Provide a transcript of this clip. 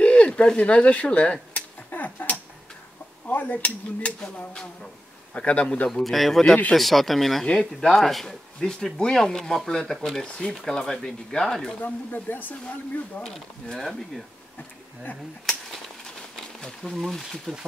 Ih, perto de nós é chulé. Olha que bonita lá. A cada muda bonita. Aí eu vou dar pro pessoal também, né? Gente, dá, distribui uma planta quando é simples, porque ela vai bem de galho. Cada muda dessa vale $1.000. É, amiguinho. É. Tá todo mundo super.